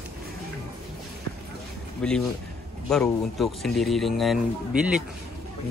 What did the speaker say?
Beli baru untuk sendiri dengan bilik.